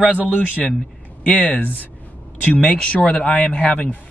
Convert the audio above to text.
Resolution is to make sure that I am having